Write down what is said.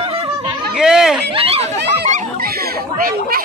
Ge.